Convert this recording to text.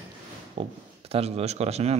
Хуб, به طرز گزارش کارش.